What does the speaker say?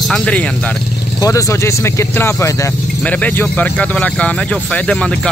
अंदर ही अंदर। खुद सोचे इसमें कितना फ़ायदा है मेरे भाई। जो बरकत वाला काम है, जो फ़ायदेमंद।